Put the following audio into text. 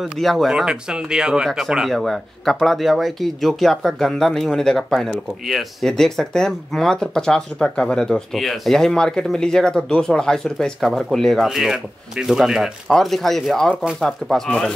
दिया हुआ है ना, प्रोटेक्शन दिया हुआ है, कपड़ा दिया हुआ है, कपड़ा दिया हुआ है कि जो कि आपका गंदा नहीं होने देगा पैनल को। यस। ये देख सकते हैं मात्र 50 रुपया कवर है दोस्तों। यस। यही मार्केट में लीजिएगा तो 200-250 रुपया इस कवर को लेगा आप लोग को दुकानदार। और दिखाइए भैया, और कौन सा आपके पास मॉडल है?